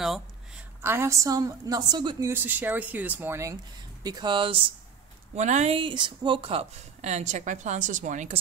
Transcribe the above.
I have some not so good news to share with you this morning, because when I woke up and checked my plants this morning, because